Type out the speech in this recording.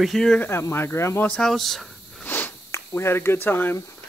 We're here at my grandma's house. We had a good time.